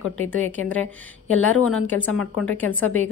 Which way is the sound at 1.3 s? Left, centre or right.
Left.